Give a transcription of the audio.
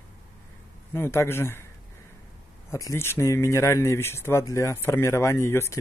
Ну и также отличные минеральные вещества для формирования ее скелета.